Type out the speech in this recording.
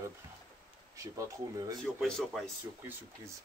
Je sais pas trop, mais vas-y. Surprise, surprise. Surprise, surprise.